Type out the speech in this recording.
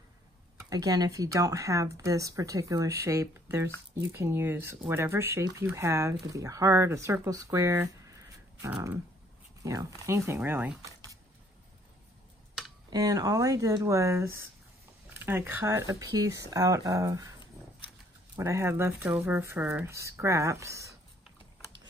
Again, if you don't have this particular shape, you can use whatever shape you have. It could be a heart, a circle, square, you know, anything really. And all I did was I cut a piece out of what I had left over for scraps.